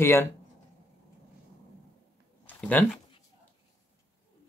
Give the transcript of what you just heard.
إذن.